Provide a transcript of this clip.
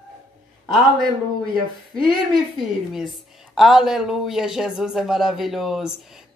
Aleluia, firme, firmes. Aleluia, Jesus é maravilhoso.